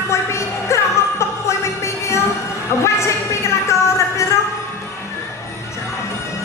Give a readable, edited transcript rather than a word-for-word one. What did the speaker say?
មួយពីរក្រហមបុកមួយវិញពីរវាយចេញពីកីឡាកររិទ្ធពិរុទ្ធ។